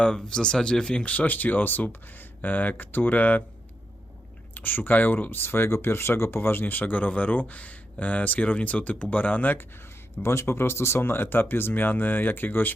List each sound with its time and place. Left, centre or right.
0.0 s speech: left
1.0 s speech: left
4.5 s speech: left
5.5 s speech: left
6.9 s speech: left
10.2 s speech: left